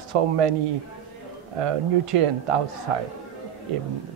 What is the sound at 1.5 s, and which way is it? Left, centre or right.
Speech, right.